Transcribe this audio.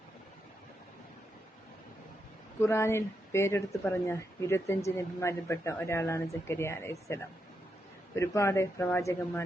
ഖുർആനിൽ പേരെടുത്തു പറഞ്ഞ 25 നബിമാരിൽപ്പെട്ട ഒരാളാണ് സക്കരിയ അലൈഹിസ്സലാം. ഒരുപാട് പ്രവാചകന്മാർ.